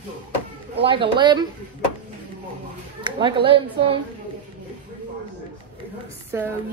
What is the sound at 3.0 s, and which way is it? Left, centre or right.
Speech, right.